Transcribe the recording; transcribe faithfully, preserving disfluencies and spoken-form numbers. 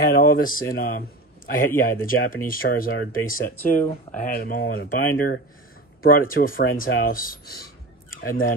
Had all this in, um, I had, yeah, I had the Japanese Charizard base set too. I had them all in a binder, brought it to a friend's house, and then